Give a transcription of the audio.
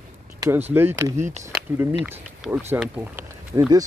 to translate the heat to the meat, for example. And in this